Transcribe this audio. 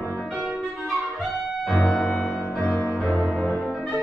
(no speech)